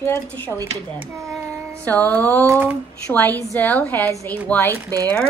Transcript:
You have to show it to them. So, Schweisel has a white bear.